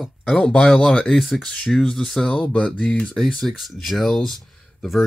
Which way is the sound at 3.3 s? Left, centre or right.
Centre.